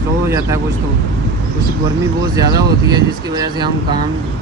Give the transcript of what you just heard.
Slow हो जाता है कुछ, तो कुछ गर्मी बहुत ज़्यादा होती है जिसकी वजह से हम काम।